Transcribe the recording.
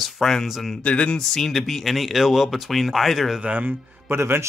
friends, and there didn't seem to be any ill will between either of them, but eventually